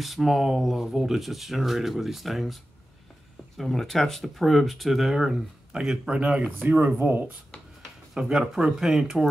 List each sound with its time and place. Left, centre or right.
0.0 s speech: centre; by 7.0 s right
7.0 s speech: right
8.1 s speech: centre